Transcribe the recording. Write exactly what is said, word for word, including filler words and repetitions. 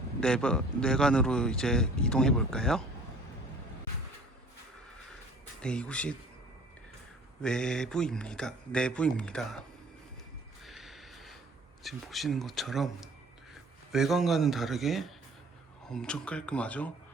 내부, 내관으로 이제 이동해 볼까요? 네, 이곳이 외부입니다. 내부입니다. 지금 보시는 것처럼 외관과는 다르게 엄청 깔끔하죠?